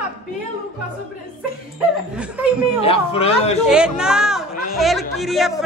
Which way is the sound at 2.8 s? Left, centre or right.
Centre.